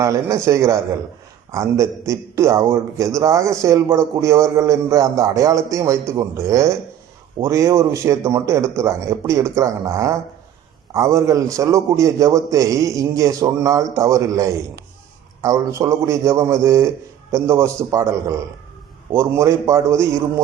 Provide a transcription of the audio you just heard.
ஆனால் என்ன செய்கிறார்கள்? அந்த திட்டு அவர்களுக்கு எதிராக செயல்படக்கூடியவர்கள் என்ற அந்த அடையாளத்தையும் வைத்துக்கொண்டு ஒரே ஒரு விஷயத்தை மட்டும் எடுத்துறாங்க. எப்படி எடுக்கிறாங்கன்னா, அவர்கள் சொல்லக்கூடிய ஜெபத்தை இங்கே சொன்னால் தவறில்லை. அவர்கள் சொல்லக்கூடிய ஜெபம் எது? பெந்தகோஸ்து பாடல்கள். ஒரு முறை பாடுவது இருமுறை.